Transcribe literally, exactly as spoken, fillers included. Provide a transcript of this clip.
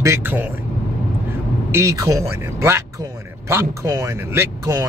Bitcoin, E-coin, and Blackcoin, and Popcoin, and Litcoin.